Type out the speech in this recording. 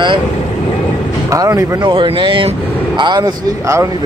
I don't even know her name. Honestly, I don't even.